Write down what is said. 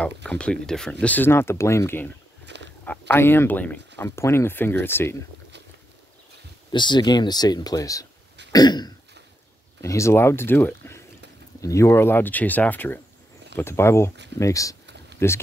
Out completely different. This is not the blame game. I am blaming. I'm pointing the finger at Satan. This is a game that Satan plays. And he's allowed to do it. And you are allowed to chase after it. But the Bible makes this